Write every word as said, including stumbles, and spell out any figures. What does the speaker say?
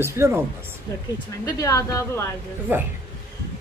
Falan olmaz. Rakı içmenin de bir adabı vardır. Var.